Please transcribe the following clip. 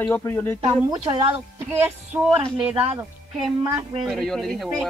Yo, pero yo le Está mucho he dado, 3 horas le he dado. ¿Qué más puede Pero yo le dije, voy